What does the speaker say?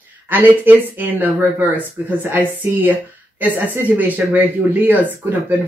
And it is in the reverse because I see it's a situation where you Leos could have been